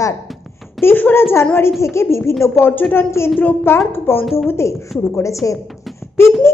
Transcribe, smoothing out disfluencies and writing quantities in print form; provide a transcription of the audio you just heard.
3রা জানুয়ারি থেকে বিভিন্ন পর্যটন কেন্দ্র, পার্ক বন্ধ হতে শুরু করেছে। পিকনিক।